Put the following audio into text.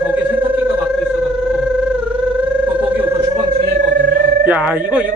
거기에 세탁기가 막고 있어갖고 거기 그 주방 뒤에거든요. 야, 이거.